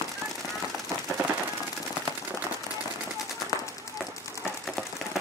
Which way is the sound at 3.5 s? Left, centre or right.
Left.